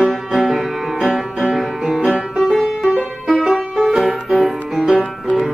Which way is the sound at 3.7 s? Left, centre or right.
Centre.